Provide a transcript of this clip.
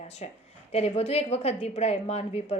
છે. ત્યારે વધુ એક વખત દીપડાએ માનવી પર